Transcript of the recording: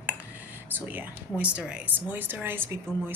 So yeah, moisturize, moisturize, people, moisturize.